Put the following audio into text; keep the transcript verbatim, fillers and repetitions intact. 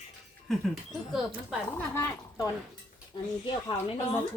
คือเกิดมันไปมันก็ให้ตอนอันเกี่ยวข่าวแน่นอน